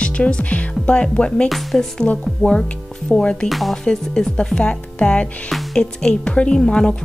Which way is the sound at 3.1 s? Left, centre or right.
Centre.